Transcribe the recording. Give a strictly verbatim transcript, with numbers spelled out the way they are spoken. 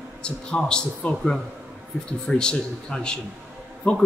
To pass the Fogra fifty-three certification. Fogra.